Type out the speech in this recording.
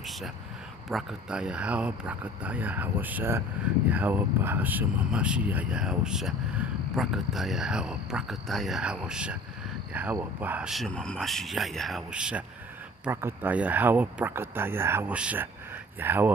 Brakataya Hawa, Brakataya Hawa Sha, Yahweh Bahashim Hamashiach Yahweh Sha, Brakataya Hawa, Brakataya Hawa Sha, Yahweh Bahashim Hamashiach Yahweh Sha, Brakataya Hawa, Brakataya Hawa Sha, Yahweh.